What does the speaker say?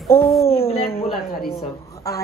ओ black बोला था ऋषभ।